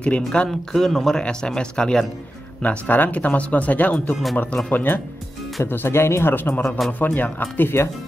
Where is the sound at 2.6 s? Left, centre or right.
Left.